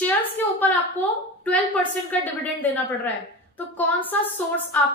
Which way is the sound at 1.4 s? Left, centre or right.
Centre.